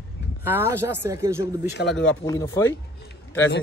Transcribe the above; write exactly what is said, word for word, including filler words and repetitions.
Ah, já sei, aquele jogo do bicho que ela ganhou a pule, não foi? trezentos.